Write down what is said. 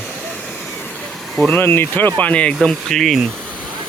पूर्ण निथळ पाणी आहे, एकदम क्लीन.